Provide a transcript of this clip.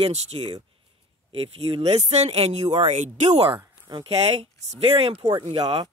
Against you. If you listen and you are a doer, okay? It's very important, y'all.